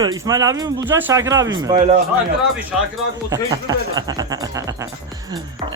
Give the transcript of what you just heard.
İsmail abi mi bulacaksın, Şakir abi mi? İsmail abi. Şakir abi, Şakir abi o tecrübeli.